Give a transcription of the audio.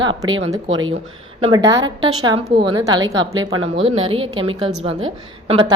அப்படியே வந்து குறையும். நம்ம டேரெக்டாக ஷாம்பு வந்து தலைக்கு அப்ளை பண்ணும்போது நிறைய கெமிக்கல்ஸ் வந்து நம்ம.